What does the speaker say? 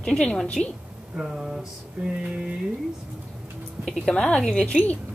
Trin Trin, you want a treat? Space. If you come out, I'll give you a treat.